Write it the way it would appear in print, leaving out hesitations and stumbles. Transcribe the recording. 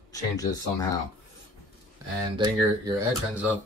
changes somehow. And then your edge ends up